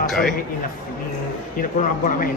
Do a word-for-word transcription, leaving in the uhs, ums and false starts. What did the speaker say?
Ok. In, in, in, con un abbonamento.